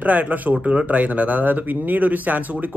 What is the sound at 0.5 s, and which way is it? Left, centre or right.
Speech, right.